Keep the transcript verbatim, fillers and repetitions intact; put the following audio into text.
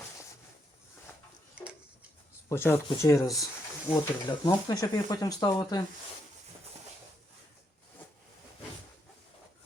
Спочатку через отвір для кнопки, щоб її потім ставити.